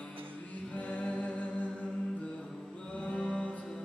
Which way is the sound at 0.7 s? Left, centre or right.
Left.